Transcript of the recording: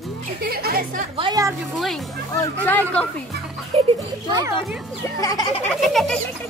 Why are you going? Oh, try coffee. Try coffee.